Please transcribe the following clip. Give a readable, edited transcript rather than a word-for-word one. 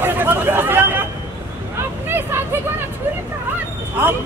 अपने साथी द्वारा छुरी प्रहार।